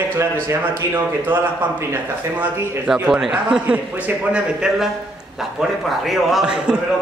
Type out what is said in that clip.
Mezcla que se llama Kino, que todas las pamplinas que hacemos aquí, el tío las graba y después se pone a meterlas, las pone por arriba o abajo, los vuelve loco.